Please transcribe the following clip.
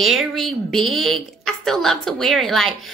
Very big. I still love to wear it. Like,